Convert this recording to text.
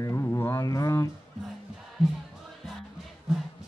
Ọlọ́run.